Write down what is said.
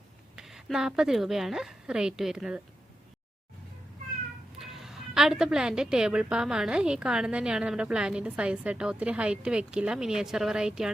40 രൂപയാണ് റേറ്റ് വരുന്നത്. അടുത്ത പ്ലാന്റ് ടേബിൾ പാമാണ്. ഈ കാണുന്ന തന്നെയാണ് നമ്മുടെ പ്ലാന്റിന്റെ സൈസ് കേട്ടോ. ഒത്തിരി ഹൈറ്റ് വെക്കില്ല, മിനിയേച്ചർ വെറൈറ്റിയാണ്.